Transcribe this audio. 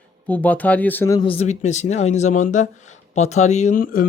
Bu bataryasının hızlı bitmesini, aynı zamanda bataryanın